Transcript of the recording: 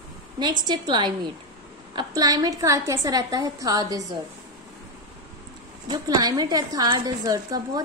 Next है climate. अब climate का कैसा रहता है थार डेजर्ट? जो क्लाइमेट है थार डेजर्ट का बहुत